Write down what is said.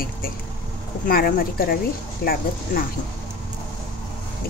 निघते, खूप मारामारी करावी लागत नाही.